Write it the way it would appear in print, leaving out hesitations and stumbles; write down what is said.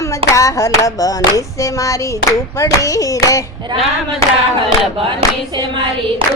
જાહલ બની છે મારી ઝૂંપડી રે. રામ જાહલ બની છે મારી.